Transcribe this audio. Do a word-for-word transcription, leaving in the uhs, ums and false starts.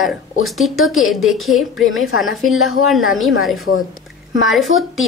অস্তিত্বকে দেখে প্রেমে ফানাফিল্লাহ হওয়ার নামই মারেফত। মারেফত।